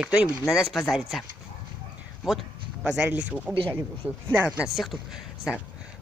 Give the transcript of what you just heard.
Кто-нибудь на нас позарится. Вот, позарились, убежали. Знают нас всех тут, знают.